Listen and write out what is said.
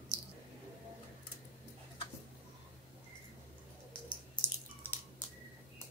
(no speech)